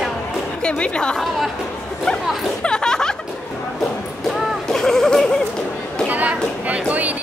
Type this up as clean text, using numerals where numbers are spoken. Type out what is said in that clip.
可以 breathe 了啊。 Okay lah, go eat.